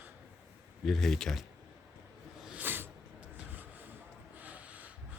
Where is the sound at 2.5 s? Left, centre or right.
Right.